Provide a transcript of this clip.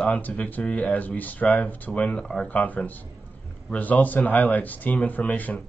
On to victory as we strive to win our conference. Results and highlights, team information.